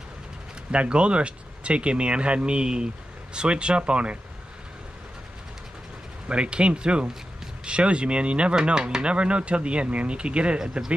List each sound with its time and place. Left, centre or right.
0.7 s speech: right
6.2 s speech: right
10.6 s speech: centre